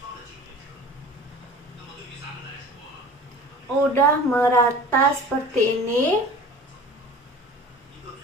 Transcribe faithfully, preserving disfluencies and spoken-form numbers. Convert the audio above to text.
Udah merata seperti ini.